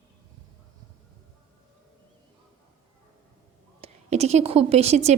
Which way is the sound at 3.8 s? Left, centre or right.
Centre.